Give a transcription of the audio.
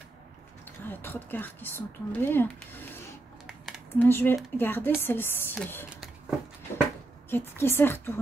Il y a trop de cartes qui sont tombées. Mais je vais garder celle-ci qui s'est retournée.